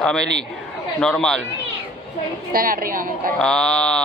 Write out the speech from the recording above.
Amelie, normal. Están arriba, me parece. Ah.